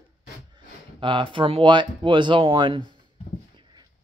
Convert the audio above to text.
From what was on.